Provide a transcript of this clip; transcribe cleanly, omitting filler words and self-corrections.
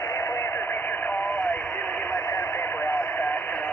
Can you please repeat your call? I didn't get my pen and paper out fast enough.